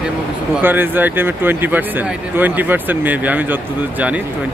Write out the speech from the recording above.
কুকারেজ আইটেমে 20% মেবি, আমি যতদূর জানি।